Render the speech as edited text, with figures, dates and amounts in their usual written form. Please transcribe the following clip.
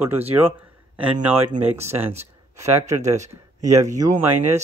To 0, and now it makes sense. Factor this. You have u minus.